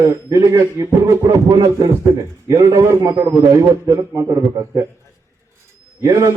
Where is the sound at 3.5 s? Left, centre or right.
Right.